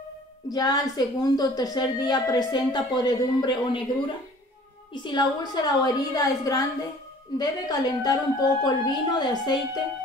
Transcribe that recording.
Ya al segundo o tercer día presenta podredumbre o negrura, y si la úlcera o herida es grande, debe calentar un poco el vino de aceite.